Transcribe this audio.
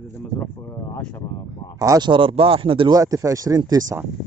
ده مزروع في 10/4. 10/4، إحنا دلوقتي في 20/9.